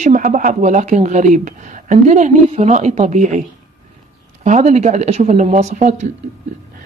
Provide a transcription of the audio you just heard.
مع بعض ولكن غريب. عندنا هني ثنائي طبيعي، فهذا اللي قاعد أشوف إنه مواصفات.